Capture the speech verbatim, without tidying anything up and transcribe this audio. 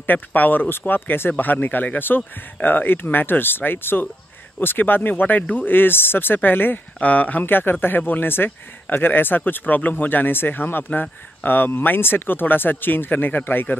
Untapped power, उसको आप कैसे बाहर निकालेगा। So it matters, right? So उसके बाद में what I do is, सबसे पहले uh, हम क्या करता है बोलने से, अगर ऐसा कुछ प्रॉब्लम हो जाने से हम अपना माइंडसेट को थोड़ा सा चेंज करने का ट्राई करते।